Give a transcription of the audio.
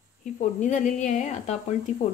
ही फोडणी झालेली आहे. आता आपण ती फोडणी.